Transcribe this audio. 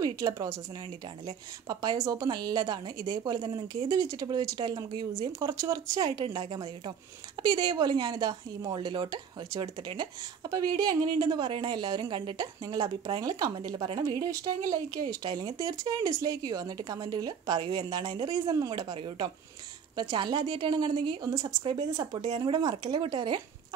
വീട്ടിലെ പ്രോസസ്സിന് വേണ്ടിയിട്ടാണല്ലേ. പപ്പായ സോപ്പ് നല്ലതാണ്. ഇതേപോലെ തന്നെ നിങ്ങൾക്ക് ഏത് വെജിറ്റബിൾ വെച്ചിട്ടായാലും നമുക്ക് യൂസ് ചെയ്യാം. കുറച്ച് കുറച്ചായിട്ട് ഉണ്ടാക്കിയാൽ മതി കേട്ടോ. അപ്പോൾ ഇതേപോലെ ഞാനിതാ ഈ മോൾഡിലോട്ട് ഒഴിച്ചു കൊടുത്തിട്ടുണ്ട്. അപ്പോൾ വീഡിയോ എങ്ങനെയുണ്ടെന്ന് പറയണ എല്ലാവരും കണ്ടിട്ട് നിങ്ങളുടെ അഭിപ്രായങ്ങൾ കമൻറ്റിൽ പറയണം. വീഡിയോ ഇഷ്ടമെങ്കിൽ ലൈക്ക് ചെയ്യുക, ഇഷ്ടമായില്ലെങ്കിൽ തീർച്ചയായും ഡിസ്ലൈക്ക് ചെയ്യുക. എന്നിട്ട് കമൻറ്റിൽ പറയൂ എന്താണ് അതിന്റെ റീസൺ എന്നും കൂടെ പറയൂ കേട്ടോ. അപ്പോൾ ചാനൽ ആദ്യമായിട്ടാണ് കാണുന്നെങ്കിൽ ഒന്ന് സബ്സ്ക്രൈബ് ചെയ്ത് സപ്പോർട്ട് ചെയ്യാനും കൂടെ മറക്കല്ലേ കൂട്ടുകാരെ.